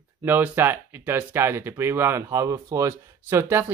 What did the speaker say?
Notice that it does scatter the debris around on hardwood floors, so definitely